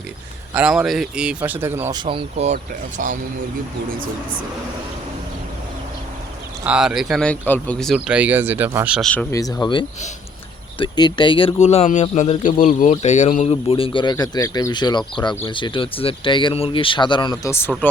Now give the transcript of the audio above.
আর আমার এই পাশে দেখেন অসংখ্য ফার্মি মুরগি বোর্ডিং চলতেছে। আর এখানে অল্প কিছু টাইগার, যেটা 500-700 পিস হবে। তো এই টাইগারগুলো আমি আপনাদেরকে বলবো, টাইগার মুরগি বোর্ডিং করার ক্ষেত্রে একটা বিষয় লক্ষ্য রাখবেন, সেটা হচ্ছে যে টাইগার মুরগি সাধারণত ছোট।